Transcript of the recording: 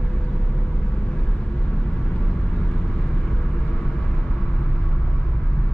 (no speech)